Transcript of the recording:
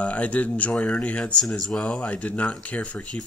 I did enjoy Ernie Hudson as well. I did not care for Kiefer.